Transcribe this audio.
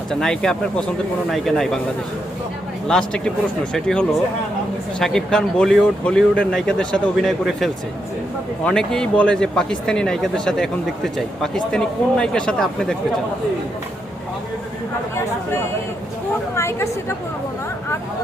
আচ্ছা, নায়িকা আপনার পছন্দের কোনো নায়িকা নাই বাংলাদেশে? লাস্ট একটি প্রশ্ন, সেটি হলো শাকিব খান বলিউড হলিউডের নায়িকাদের সাথে অভিনয় করে ফেলছে, অনেকেই বলে যে পাকিস্তানি নায়িকাদের সাথে এখন দেখতে চাই, পাকিস্তানি কোন নায়িকার সাথে আপনি দেখতে চান? আমি আসলে কোন নায়িকা সেটা বলবো না, আমি।